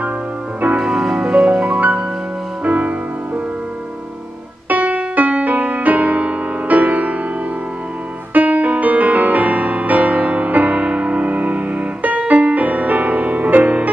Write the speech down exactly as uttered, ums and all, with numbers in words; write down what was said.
(no speech)